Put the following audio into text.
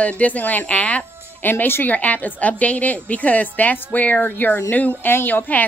Disneyland app and make sure your app is updated, because that's where your new annual pass.